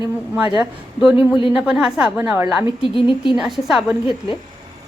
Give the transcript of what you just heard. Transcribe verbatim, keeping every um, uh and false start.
माझ्या दोन्ही मुलींना पण हा साबण आवडला. आम्ही तिघींनी तीन असे साबण घेतले.